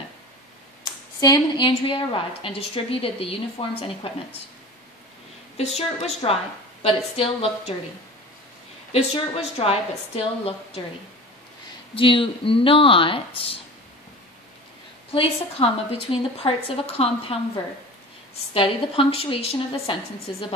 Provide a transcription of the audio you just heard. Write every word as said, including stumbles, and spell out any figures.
Sam and Andrea arrived and distributed the uniforms and equipment. The shirt was dry, but it still looked dirty. The shirt was dry, but still looked dirty. Do not place a comma between the parts of a compound verb. Study the punctuation of the sentences above.